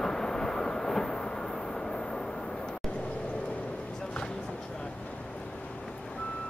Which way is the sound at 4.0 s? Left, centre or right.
Left.